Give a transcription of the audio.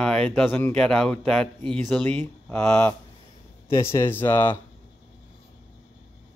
It doesn't get out that easily. This is